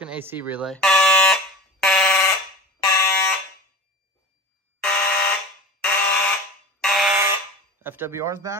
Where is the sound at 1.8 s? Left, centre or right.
Centre.